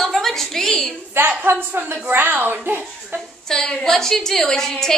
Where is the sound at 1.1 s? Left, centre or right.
Right.